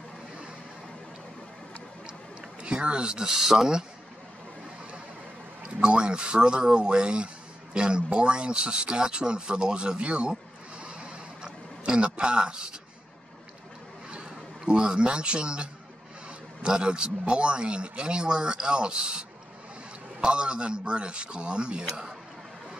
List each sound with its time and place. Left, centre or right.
2.6 s speech: right
5.8 s speech: right
10.8 s a sound: right
14.1 s speech: right